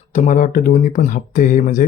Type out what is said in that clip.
तर मला वाटतं दोन्ही पण हप्ते हे म्हणजे.